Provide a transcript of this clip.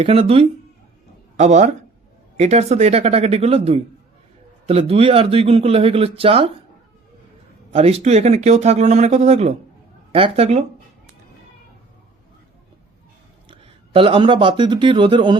এখানে 2, আবার এটার সাথে এটা কাটাকাটি করলে 2, তাহলে 2 আর 2 গুণ করলে হয়ে গেল 4, আর is to এখানে কেউ থাকলো না, মানে কত থাকলো? 1 থাকলো। তাহলে আমরা বাতি দুটির রোধের।